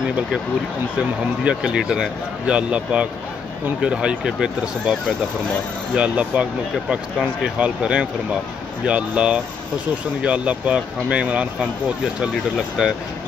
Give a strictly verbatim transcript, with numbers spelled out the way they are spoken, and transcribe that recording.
नहीं बल्कि पूरी उम्मत मुहम्मदिया के लीडर हैं। या अल्लाह पाक उनके रिहाई के बेहतर सबब पैदा फरमा। या अल्लाह पाक मुल्क पाकिस्तान के हाल पर रहम फरमा। या अल्लाह खुसूसन या अल्लाह पाक हमें इमरान खान बहुत ही अच्छा लीडर लगता है।